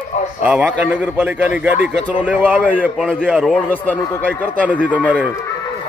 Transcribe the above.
આ વાંકા નગરપાલિકાની ગાડી કચરો લેવા આવે છે, પણ જે આ રોડ રસ્તાનું તો કાંઈ કરતા નથી તમારે.